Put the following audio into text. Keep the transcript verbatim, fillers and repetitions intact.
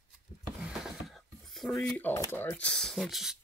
Three alt arts. Let's just